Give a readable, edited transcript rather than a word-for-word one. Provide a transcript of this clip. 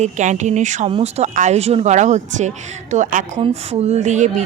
ক্যান্টিনের সমস্ত আয়োজন করা হচ্ছে। তো এখন ফুল দিয়ে।